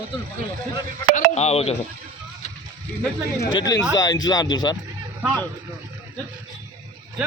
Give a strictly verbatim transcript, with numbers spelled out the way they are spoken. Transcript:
ఆ, okay sir. చెట్లు inch ఇంచుదా sir.